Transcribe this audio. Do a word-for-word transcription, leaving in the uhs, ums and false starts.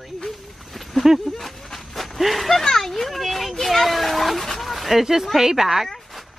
Come on, you were taking It's just payback.